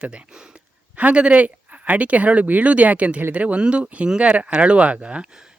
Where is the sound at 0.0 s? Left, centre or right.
Right.